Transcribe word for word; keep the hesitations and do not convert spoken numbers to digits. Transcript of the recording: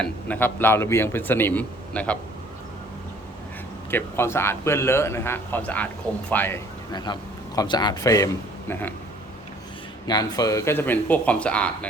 นะครับราวระเบียงเป็นสนิมนะครับ เก็บความสะอาดเปื้อนเลอะนะฮะความสะอาดโคมไฟนะครับ ความสะอาดเฟรมนะฮะ งานเฟอร์ก็จะเป็นพวกความสะอาดนะ